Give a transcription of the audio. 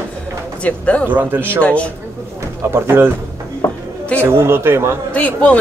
Где-то, да? Durante el show, a partir del segundo tema, Ты полностью.